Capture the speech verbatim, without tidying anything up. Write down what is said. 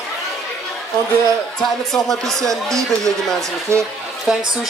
Und wir teilen jetzt noch mal ein bisschen Liebe hier gemeinsam, okay? Thanks, Sushi.